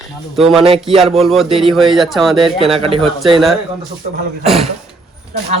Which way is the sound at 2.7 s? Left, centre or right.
Centre.